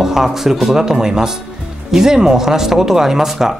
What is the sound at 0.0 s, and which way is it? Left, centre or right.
Speech, centre.